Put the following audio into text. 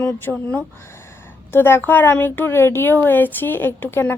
জন্য। তো দেখো, আর আমি একটু রেডিও হয়েছি, একটু কেনা।